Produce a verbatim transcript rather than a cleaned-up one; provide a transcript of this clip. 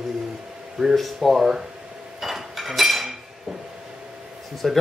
The rear spar. And since I don't